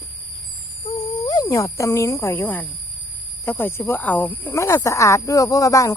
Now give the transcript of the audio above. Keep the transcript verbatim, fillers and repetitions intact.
โอ้ยหยอดตำนิ้นข่อยอยู่หั่น แต่ข่อยสิบ่เอา มันก็สะอาดด้วยเพราะว่าบ้าน